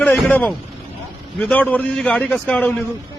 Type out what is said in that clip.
इकडे इकडे भाऊ, विदाऊट वर्दीची गाडी कसं काय अडवली तू?